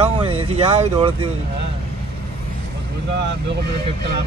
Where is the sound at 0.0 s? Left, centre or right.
Centre.